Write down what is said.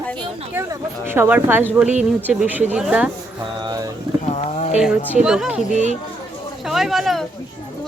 সবার ফার্স্ট বলি, ইনি হচ্ছে বিশ্বজিৎ দা, এই হচ্ছে লক্ষ্মীদি। সবাই বলো।